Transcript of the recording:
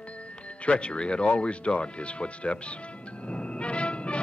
Treachery had always dogged his footsteps.